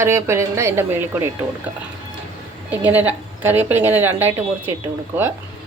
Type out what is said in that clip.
കറിവേപ്പിലയും കൂടെ അതിന്റെ മേളിൽ കൂടെ ഇട്ട് കൊടുക്കുക. ഇങ്ങനെ കറിവേപ്പില ഇങ്ങനെ രണ്ടായിട്ട് മുറിച്ച് ഇട്ട് കൊടുക്കുക.